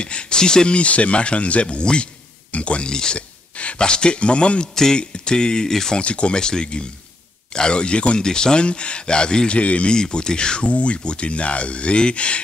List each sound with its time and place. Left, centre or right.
0.0 s speech: left
0.7 s speech: left
2.9 s speech: centre
3.2 s speech: left; by 5.9 s centre
5.9 s speech: left
8.2 s speech: centre
9.5 s speech: left
9.9 s speech: centre